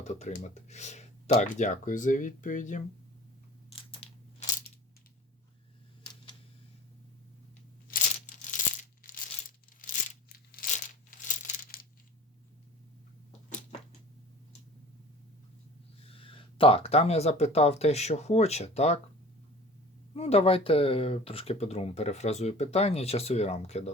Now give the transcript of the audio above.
Отримати. Так, дякую за відповіді. Так, там я запитав те, що хоче, так? Ну, давайте трошки по-другому перефразую питання, часові рамки.